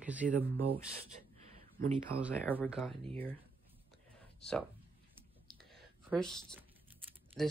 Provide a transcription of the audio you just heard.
You can see the most Money Pals I ever got in a year. So, first, this.